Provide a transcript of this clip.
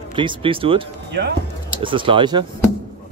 Please, please do it. Ja? Ist das Gleiche.